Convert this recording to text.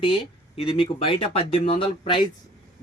ఇది మీకు బయట 1800 ప్రైస్.